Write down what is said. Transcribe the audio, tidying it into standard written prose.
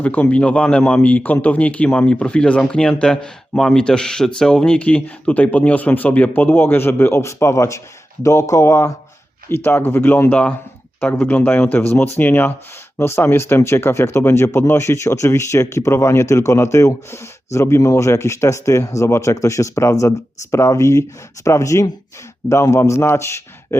Wykombinowane, mam i kątowniki, mam i profile zamknięte, mam i też ceowniki. Tutaj podniosłem sobie podłogę, żeby obspawać dookoła i tak wyglądają te wzmocnienia. No sam jestem ciekaw, jak to będzie podnosić. Oczywiście kiprowanie tylko na tył. Zrobimy może jakieś testy, zobaczę, jak to się sprawdzi. Dam Wam znać.